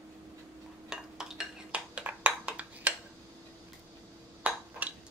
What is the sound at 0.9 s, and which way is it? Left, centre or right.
Dishes, centre.